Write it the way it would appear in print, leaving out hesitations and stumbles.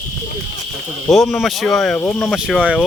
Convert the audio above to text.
ఓం నమ శివాయ, ఓం నమ శివాయ.